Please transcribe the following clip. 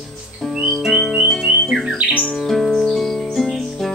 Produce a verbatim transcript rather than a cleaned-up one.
(no speech)